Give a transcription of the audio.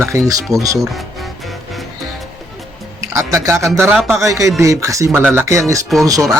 Malaking sponsor. At nagkakandara pa kay Dave kasi malalaki ang sponsor.